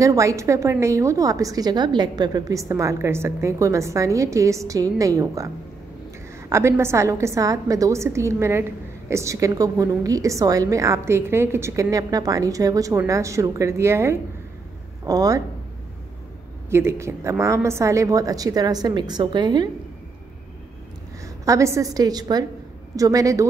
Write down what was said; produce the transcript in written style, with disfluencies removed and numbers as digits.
अगर white paper नहीं हो तो आप इसकी जगह ब्लैक पेपर भी इस्तेमाल कर सकते हैं, कोई मसला नहीं है, टेस्ट चेंज नहीं होगा। अब इन मसालों के साथ मैं 2 से 3 मिनट इस चिकन को भूनूंगी। इस ऑयल में आप देख रहे हैं कि चिकन ने अपना पानी जो है वो छोड़ना शुरू कर दिया है और ये देखें तमाम मसाले बहुत अच्छी तरह से मिक्स हो गए हैं। अब इस स्टेज पर जो मैंने 2